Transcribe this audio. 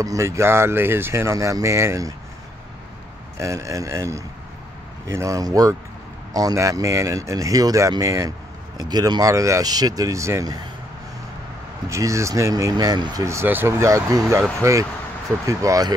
May God lay his hand on that man and work on that man and heal that man and get him out of that shit that he's in. In Jesus' name, amen. Because that's what we gotta do. We gotta pray for people out here.